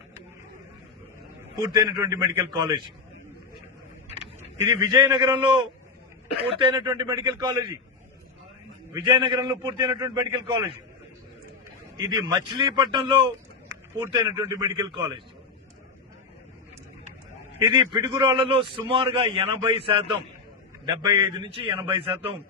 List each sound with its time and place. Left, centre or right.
1.5 s a man's voice: centre
4.6 s a man's voice: centre
8.9 s a man's voice: centre
11.9 s a man's voice: centre
17.7 s a man's voice: centre
19.8 s a man's voice: right